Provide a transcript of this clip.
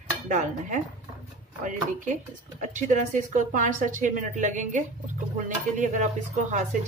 डालना है। और ये देखिए इसको अच्छी तरह से इसको 5 से 6 मिनट लगेंगे उसको भूनने के लिए। अगर आप इसको हाथ से।